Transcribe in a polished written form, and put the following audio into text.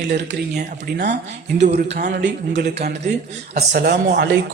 இருக்கிறீங்க அப்படின்னா இந்த ஒரு காணொளி உங்களுக்கானது. அஸ்ஸலாமு அலைக்கும்.